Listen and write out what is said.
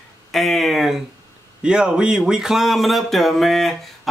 And yeah, we climbing up there, man.